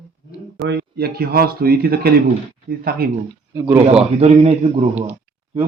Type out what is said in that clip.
Toi iya ki hoós tui, íte to kelibo, íte tákibo. Guro fua. Ki dóribi na, íte guro fua. Tui.